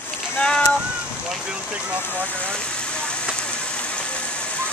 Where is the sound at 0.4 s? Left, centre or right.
Left.